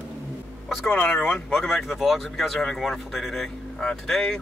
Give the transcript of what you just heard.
What's going on, everyone? Welcome back to the vlogs. Hope you guys are having a wonderful day today. Today